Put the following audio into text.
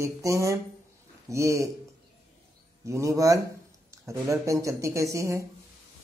देखते हैं ये यूनिबॉल रोलर पेन चलती कैसी है।